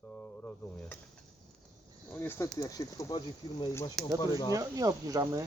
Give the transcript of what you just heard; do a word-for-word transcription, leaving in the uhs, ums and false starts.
To rozumiesz. No niestety, jak się prowadzi firmę i ma się ją parę lat, Piotruś, nie, nie obniżamy.